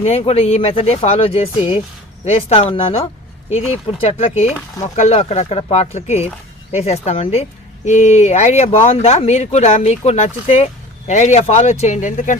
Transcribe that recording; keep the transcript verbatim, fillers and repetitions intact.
నేను కూడా ఈ మెథడే ఫాలో చేసి వేస్తూ ఉన్నాను. ఇది ఇప్పుడు చెట్లకి, మొక్కల్లో అక్కడక్కడ పాట్లకి వేసేస్తామండి. ఈ ఐడియా బాగుందా? మీరు కూడా, మీకు కూడా నచ్చితే ఐడియా ఫాలో చేయండి. ఎందుకంటే.